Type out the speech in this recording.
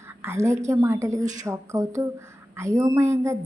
అలేఖ్య మాటలకి షాక్ అవుతూ అయోమయంగా.